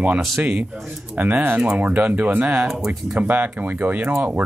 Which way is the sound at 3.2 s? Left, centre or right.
Right.